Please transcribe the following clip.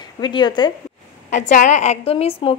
ভিডিওতে। আর যারা একদমই স্মোকি